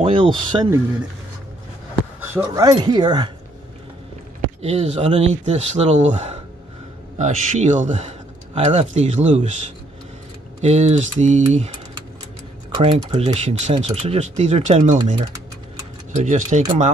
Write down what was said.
Oil sending unit. So right here is underneath this little shield, I left these loose, is the crank position sensor. So just these are 10 millimeter. So just take them out.